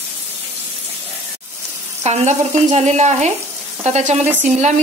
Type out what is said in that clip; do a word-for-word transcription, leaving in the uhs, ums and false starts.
कांदा परतून झालेला आहे. आता त्याच्यामध्ये सिमला.